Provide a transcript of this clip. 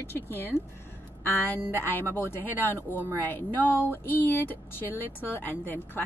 Chicken, and I'm about to head on home right now, eat, chill little, and then clock.